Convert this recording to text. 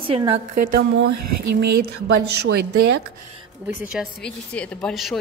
К этому имеет большой deck. Вы сейчас видите, это большой.